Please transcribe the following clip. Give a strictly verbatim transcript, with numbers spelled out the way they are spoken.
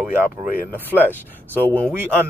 We operate in the flesh. So when we understand